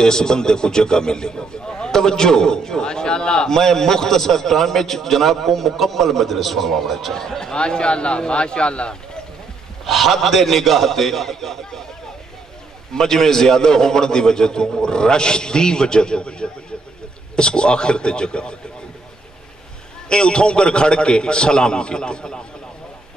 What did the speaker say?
اس بندے کوں جگہ ملی۔ توجہ، میں مختصر ٹائم which جناب کوں مکمل مجلس سݨواوݨا چاہنداں۔ ماشاءاللہ، ماشاءاللہ۔ حد نگاہ تے مجمع زیادہ ہووݨ دی وجہ توں، رش دی وجہ توں اس کوں آخر تے جگہ۔ اے اتھوں کر کھڑ کے سلام کیتے۔